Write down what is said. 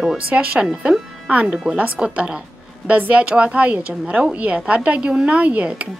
ሲያሸንፍም አንድ ጎል አስቆጠረ። በዚያ ጨዋታ የጀመረው የታዳጊውና የቅዱስ